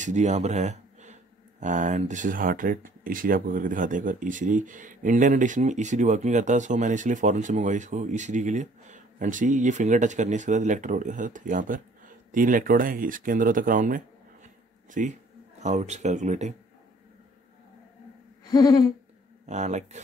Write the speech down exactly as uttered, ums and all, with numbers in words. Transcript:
ई सी जी यहाँ पर है and this is heart rate. E C G आपको करके दिखाते हैं एक बार। ई सी जी इंडियन एडिशन में ई सी जी वर्क नहीं करता, सो मैंने इसलिए फॉरेन से मंगवाई इसको ई सी जी के लिए। एंड सी, ये फिंगर टच करनी है इसके साथ, इलेक्ट्रोड के साथ। यहाँ पर तीन इलेक्ट्रोड हैं, इसके अंदर होता है क्राउन में। See how it's calculating and like.